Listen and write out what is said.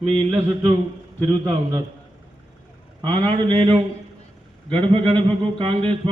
మీ ఇళ్ళ చుట్టూ తిరుగుతూ ఉన్నారు. ఆనాడు నేను గడప గడపకు కాంగ్రెస్.